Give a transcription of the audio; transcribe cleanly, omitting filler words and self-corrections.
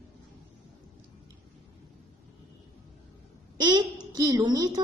8 كيلومتر.